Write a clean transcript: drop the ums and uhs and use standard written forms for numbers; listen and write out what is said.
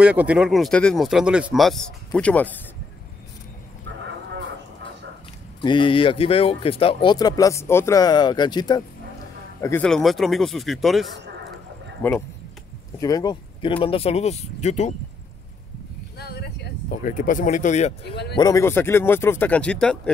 Voy a continuar con ustedes mostrándoles más, mucho más. Y aquí veo que está otra plaza, otra canchita. Aquí se los muestro, amigos suscriptores. Bueno, aquí vengo. ¿Quieren mandar saludos? YouTube. No, gracias. Ok, que pasen bonito día. Igualmente. Bueno, amigos, aquí les muestro esta canchita.